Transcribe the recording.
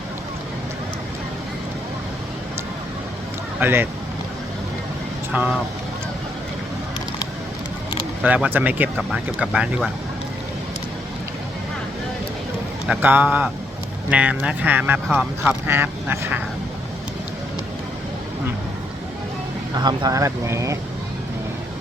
อร่อย ชอบ ตอนแรกว่าจะไม่เก็บกลับบ้านเก็บกลับบ้านดีกว่า แล้วก็ น้ำนะคะมาพร้อม top up นะคะ มาพร้อม top up แบบนี้